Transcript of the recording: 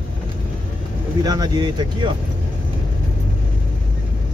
Vou virar na direita aqui, ó.